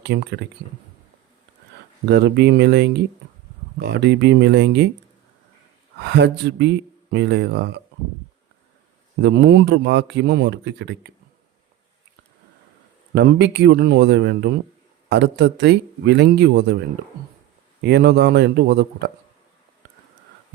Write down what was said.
கிடைக்கும். घर भी मिलेंगी, गाड़ी भी मिलेंगी, ஹஜ் भी मिलेगा. இந்த மூன்று பாக்கியமும் அவருக்கு கிடைக்கும். நம்பிக்கையுடன் ஓத வேண்டும், அர்த்தத்தை விளங்கி ஓத வேண்டும். ஏனோதானோ என்று ஓதக்கூடாது.